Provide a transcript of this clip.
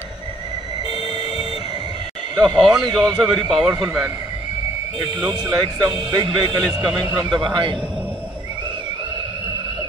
The horn is also very powerful, man. It looks like some big vehicle is coming from the behind.